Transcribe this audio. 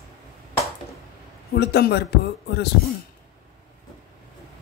உளுத்தம்பருப்பு 1 ஸ்பூன்.